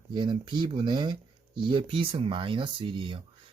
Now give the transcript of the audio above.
얘는 b분의 2의 b승 마이너스 1이에요.